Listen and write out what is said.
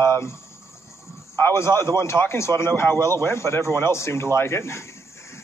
I was the one talking, so I don't know how well it went, but everyone else seemed to like it.